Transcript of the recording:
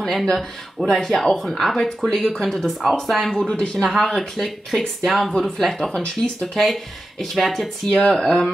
Wochenende oder hier auch ein Arbeitskollege könnte das auch sein, wo du dich in die Haare kriegst, ja, und wo du vielleicht auch entschließt, okay, ich werde jetzt hier